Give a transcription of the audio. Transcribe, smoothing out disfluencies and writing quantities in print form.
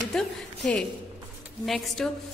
थे। नेक्स्ट।